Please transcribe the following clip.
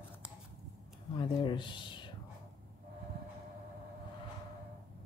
Mothers.